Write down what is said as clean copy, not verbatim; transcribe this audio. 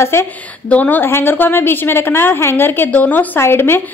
से दोनों हैंगर को हमें बीच में रखना है और हैंगर के दोनों साइड में।